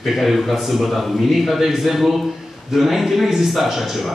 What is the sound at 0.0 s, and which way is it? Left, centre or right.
Speech, centre.